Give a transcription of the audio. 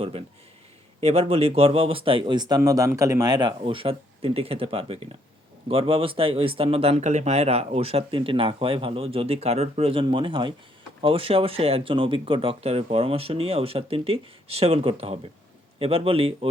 করবেন। এবার বলি গর্ভাবস্থায় ও স্তন্যদানকালী মায়েরা ঔষধ তিনটি খেতে পারবে কিনা। গর্ভাবস্থায় ও স্তন্যদানকালী মায়েরা ঔষধ তিনটি না খাওয়াই ভালো। যদি কারোর প্রয়োজন মনে হয় অবশ্যই অবশ্যই একজন অভিজ্ঞ ডক্টরের পরামর্শ নিয়ে ঔষধ তিনটি সেবন করতে হবে। এবার বলি।